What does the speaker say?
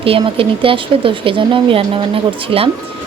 আমাকে নিতে আসবে, তো সেজন্য আমি রান্নাবান্না করছিলাম।